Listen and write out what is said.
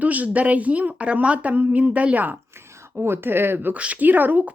Дуже дорогим ароматом миндаля. От, шкіра рук.